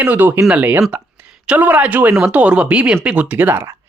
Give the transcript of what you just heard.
ಏನು ಇದು ಹಿನ್ನೆಲೆ ಅಂತ. ಚಲುವರಾಜು ಎನ್ನುವಂತ ಓರ್ವ ಬಿಬಿಎಂಪಿ ಗುತ್ತಿಗೆದಾರ.